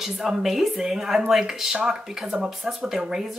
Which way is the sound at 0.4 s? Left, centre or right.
Centre.